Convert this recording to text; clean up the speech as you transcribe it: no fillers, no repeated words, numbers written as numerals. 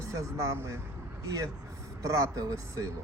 З нами і втратили силу.